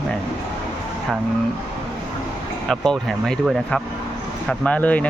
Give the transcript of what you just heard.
ทาง Apple แถมมาให้ด้วยนะครับ ถัดมาเลยนะ